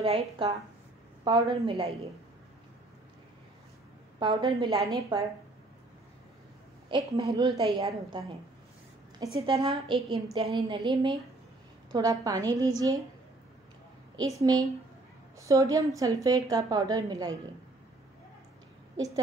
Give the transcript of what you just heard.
Chloride का powder मिलाइए। Powder मिलाने पर एक महलूल तैयार होता है। इसी तरह एक इम्तिहानी नली में थोड़ा पानी लीजिए, इसमें सोडियम सल्फेट का पाउडर मिलाइए। इस।